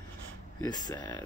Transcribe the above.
It's sad.